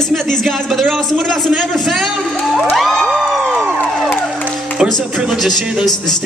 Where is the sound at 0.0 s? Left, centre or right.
Centre.